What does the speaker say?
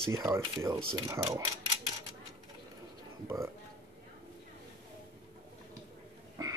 See how it feels and how, but.